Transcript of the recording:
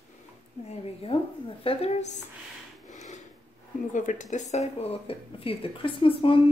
There we go, the feathers. Move over to this side, we'll look at a few of the Christmas ones.